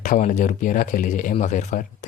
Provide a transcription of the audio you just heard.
58,000 રૂપિયા રાખેલી છે, એમાં ફેરફાર.